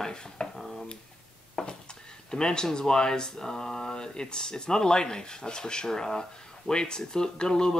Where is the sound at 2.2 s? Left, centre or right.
Centre.